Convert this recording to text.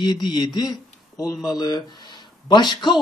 7 7 olmalı. Başka